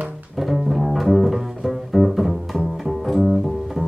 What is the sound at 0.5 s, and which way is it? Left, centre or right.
Double bass, centre.